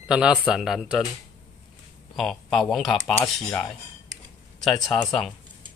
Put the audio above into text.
让它闪蓝灯，哦，把网卡拔起来，再插上。